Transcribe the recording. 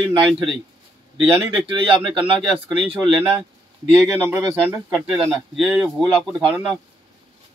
93। Designing देखते रहिए, आपने करना क्या, स्क्रीनशॉट लेना है, दिए गए नंबर पे सेंड करते रहना है। ये फूल आपको दिखा रहा हूँ ना।